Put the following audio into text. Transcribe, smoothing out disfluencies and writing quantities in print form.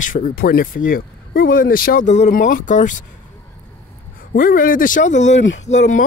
Ashford reporting it for you. We're willing to show the little mockers. We're ready to show the little.